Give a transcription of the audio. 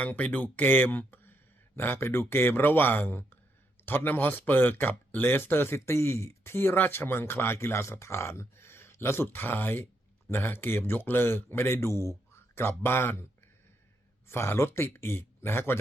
ไปดูเกม นะไปดูเกมระหว่าง ท็อตแนมฮอสเปอร์กับเลสเตอร์ซิตี้ที่ราชมังคลากีฬาสถาน และสุดท้ายนะฮะเกมยกเลิกไม่ได้ดูกลับบ้าน ฝ่ารถติดอีกนะฮะกว่า